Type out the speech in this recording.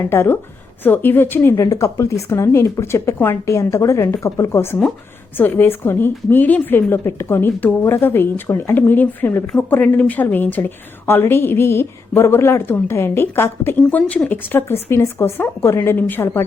అంటారు. సో ఇవి వచ్చి నేను 2 కప్పులు తీసుకున్నాను. నేను ఇప్పుడు చెప్పే క్వాంటిటీ అంతా కూడా 2 కప్పుల కోసము. సో వేసుకొని మీడియం ఫ్లేమ్లో పెట్టుకొని దూరగా వేయించుకోండి. అంటే మీడియం ఫ్లేమ్లో పెట్టుకొని ఒక 2 నిమిషాలు వేయించండి. ఆల్రెడీ ఇవి బొరబొరలాడుతూ ఉంటాయండి. కాకపోతే ఇంకొంచెం ఎక్స్ట్రా క్రిస్పీనెస్ కోసం ఒక 2 నిమిషాల పాటు.